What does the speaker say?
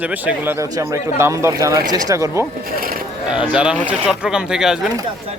যাবে, সেগুলোতে হচ্ছে আমরা একটু দাম দর জানার চেষ্টা করব। যারা হচ্ছে চট্টগ্রাম থেকে আসবেন।